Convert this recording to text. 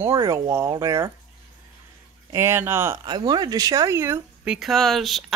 Memorial wall there. And I wanted to show you because